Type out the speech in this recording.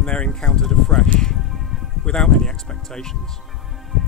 They're encountered afresh, without any expectations.